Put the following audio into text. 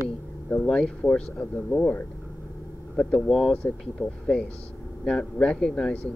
The life force of the Lord, but the walls that people face, not recognizing.